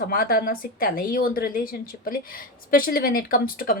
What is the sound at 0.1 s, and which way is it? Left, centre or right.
A woman's voice, left.